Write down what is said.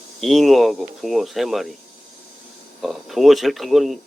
잉어하고 붕어 3마리. 붕어 제일 큰 건.